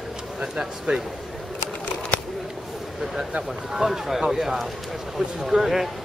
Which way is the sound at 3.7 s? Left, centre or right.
Centre.